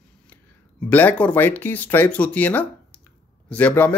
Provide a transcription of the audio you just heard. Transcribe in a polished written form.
Black और white की stripes होती है ना जेब्रा में।